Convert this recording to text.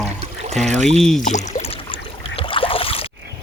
Tero idzie.